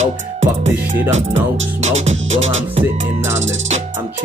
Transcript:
Fuck this shit up, no smoke. Well, I'm sitting on the thing, I'm.